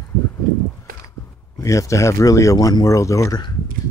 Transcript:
We have to have really a one world order.